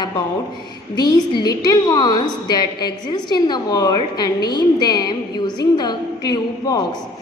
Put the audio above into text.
About these little ones that exist in the world and name them using the clue box.